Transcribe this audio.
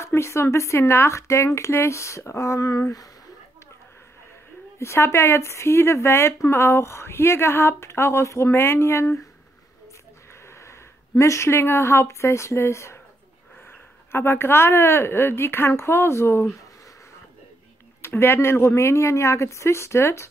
Mich so ein bisschen nachdenklich. Ich habe ja jetzt viele Welpen auch hier gehabt, auch aus Rumänien. Mischlinge hauptsächlich. Aber gerade die Cane Corso werden in Rumänien ja gezüchtet.